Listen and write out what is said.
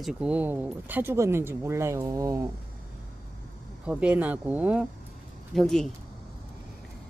가지고 타 죽었는지 몰라요. 버베나고 여기.